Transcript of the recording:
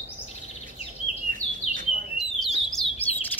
(no speech)